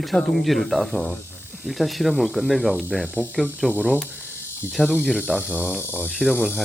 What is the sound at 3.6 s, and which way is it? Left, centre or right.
Speech, centre.